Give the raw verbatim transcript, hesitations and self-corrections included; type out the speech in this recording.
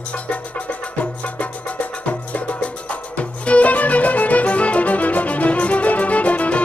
(no speech)